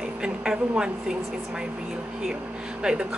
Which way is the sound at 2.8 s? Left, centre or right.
Centre.